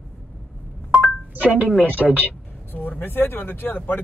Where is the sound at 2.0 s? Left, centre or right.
Centre.